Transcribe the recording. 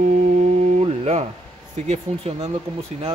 Sigue funcionando como si nada.